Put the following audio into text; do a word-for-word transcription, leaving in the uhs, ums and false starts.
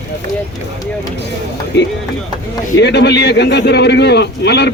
A double A Gangadhar ಅವರಿಗೂ ಮಲರ್.